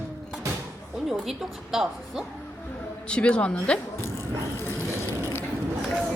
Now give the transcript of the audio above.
언니 어디 또 갔다 왔었어? 집에서 왔는데?